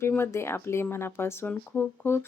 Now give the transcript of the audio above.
मध्ये आपले मनापासून खूप खूप.